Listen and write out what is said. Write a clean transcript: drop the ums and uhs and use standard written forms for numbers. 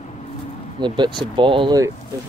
The bits of bottle, like, there's